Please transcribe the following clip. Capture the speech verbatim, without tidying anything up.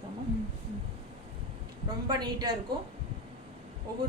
ரொம்ப நீட்டாக இருக்கும். ஒவ்வொரு.